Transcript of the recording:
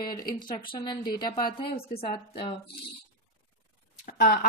Instruction and data path है उसके साथ।